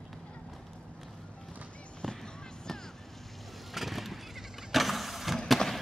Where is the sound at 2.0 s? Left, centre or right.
Centre.